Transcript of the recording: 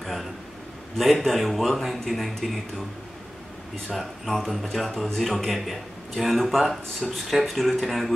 Agar blade dari World 1919 itu bisa 0 tanpa celah atau zero gap ya. Jangan lupa subscribe dulu channel gue.